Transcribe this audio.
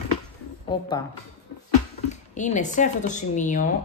Όπα. Είναι σε αυτό το σημείο.